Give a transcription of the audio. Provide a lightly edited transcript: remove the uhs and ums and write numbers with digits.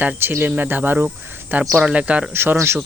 তার ছেলের মেধা বাড়ুক, তার পড়ালেখার স্মরণশক্তি।